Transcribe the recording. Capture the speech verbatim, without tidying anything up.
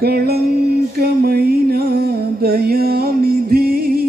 కళంకమైన దయానిధి.